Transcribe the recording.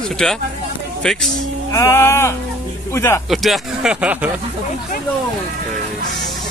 Sudah? Fix? Udah. Udah.